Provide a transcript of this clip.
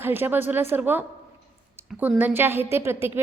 खालच्या बाजूला सर्व कुंदन जे आहे ते प्रत्येक वेळी.